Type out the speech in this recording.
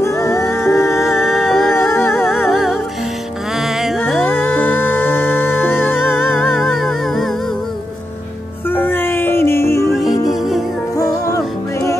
I love raining, pouring.